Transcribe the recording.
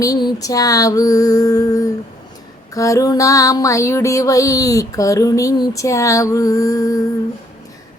కరుణామయుడివై కరుణించావు.